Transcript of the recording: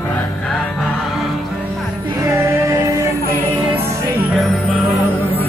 Vieni, se llama.